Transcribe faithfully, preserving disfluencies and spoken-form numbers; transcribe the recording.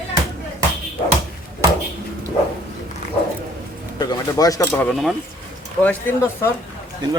এরকম। এটা বয়স কত হবে অনুমান? বয়স তিন বছর। তিন।